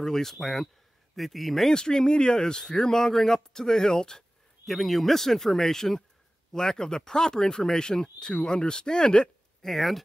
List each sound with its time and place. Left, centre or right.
0.0 s speech: centre
1.7 s speech: centre
4.6 s speech: centre; by 9.7 s left
9.7 s speech: centre